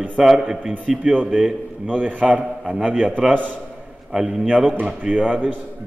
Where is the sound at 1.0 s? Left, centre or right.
Right.